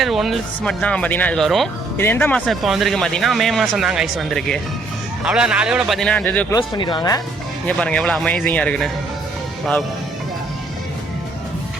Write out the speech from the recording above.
Once மட்டும் தான் பார்த்தீங்கன்னா இது வரும். இது எந்த மாதம் இப்போ வந்திருக்கு பார்த்தீங்கன்னா மே மாதம் தான் கைஸ் வந்திருக்கு. அவ்வளோ நாளையோட பார்த்தீங்கன்னா அந்த இது க்ளோஸ் பண்ணிடுவாங்க. இங்கே பாருங்கள் எவ்வளோ அமேசிங்காக இருக்குன்னு. வாவ்.